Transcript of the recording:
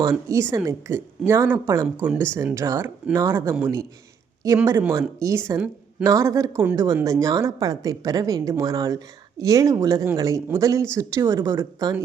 ஈசனுக்கு ஞானப்பழம் கொண்டு சென்றார் நாரதமுனி. எம்பெருமான் ஈசன் நாரதர் கொண்டு வந்த ஞானப்பழத்தை பெற வேண்டுமானால் 7 உலகங்களை முதலில் சுற்றி வருபவருக்குத்தான்.